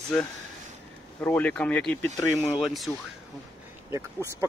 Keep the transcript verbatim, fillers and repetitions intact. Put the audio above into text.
З роликом, який підтримує ланцюг, як.